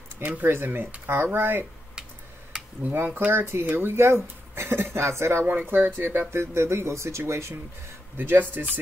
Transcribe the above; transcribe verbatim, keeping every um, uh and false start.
Imprisonment. All right. We want clarity. Here we go. I said I wanted clarity about the, the legal situation, the justice